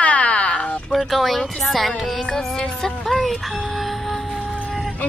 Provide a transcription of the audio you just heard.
We're going to San Diego Zoo Safari Park.